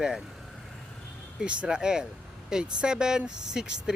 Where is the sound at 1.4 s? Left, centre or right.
Centre.